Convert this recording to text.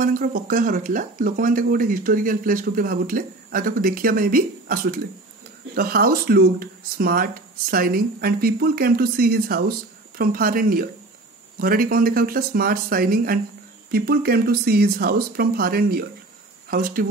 ମାନଙ୍କର ପକ୍କା ଘର ଥିଲା, ଲୋକମାନେ ତାକୁ ଗୋଟେ ହିଷ୍ଟୋରିକାଲ ପ୍ଲେସ୍ ରୂପେ ଭାବୁଥିଲେ ଆଉ ତାକୁ ଦେଖିବା ପାଇଁ ବି ଆସୁଥିଲେ। The house looked smart, shining, and people came to see his house from far and near. ଘରଟି କ'ଣ ଦେଖାଯାଉଥିଲା? Smart, shining, and people came to see his house from far and near. ହାଉସଟି।